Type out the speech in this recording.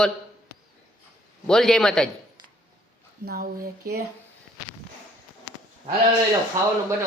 બોલ બોલ, જય માતાજી. નાવું હે કે. હાલો હાલો, ખાવાનું બનાવ.